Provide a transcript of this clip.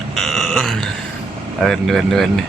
വരുന്നു വരുന്നു വരുന്നു.